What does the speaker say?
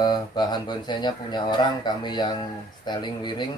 Bahan bonsainya punya orang, kami yang styling wiring.